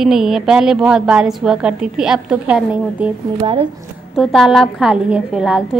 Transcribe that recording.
नहीं है। पहले बहुत बारिश हुआ करती थी, अब तो खैर नहीं होती इतनी बारिश। तो तालाब खाली है फ़िलहाल। तो।